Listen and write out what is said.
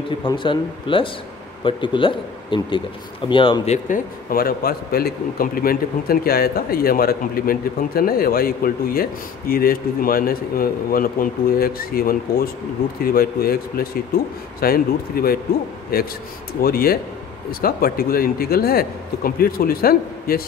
Function plus particular integral. अब यहाँ हम देखते हैं हमारे पास पहले कम्प्लीमेंट्री फंक्शन क्या आया था, ये हमारा कम्प्लीमेंट्री फंक्शन है y equal to ये e raise to the minus 1/2 x c1 cos √3/2 x plus c2 sine √3/2 x, और ये इसका पर्टिकुलर इंटीग्रल है। तो कंप्लीट सॉल्यूशन ये।